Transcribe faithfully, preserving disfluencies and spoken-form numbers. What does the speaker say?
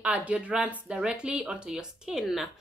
uh, deodorants directly onto your skin.